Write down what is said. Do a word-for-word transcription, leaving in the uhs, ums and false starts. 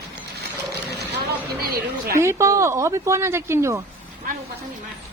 เอาลองกินได้นี่ลูกหลาน พี่โป้โอ้พี่โป้น่าจะกินอยู่ มาลูกมาทางนี้มา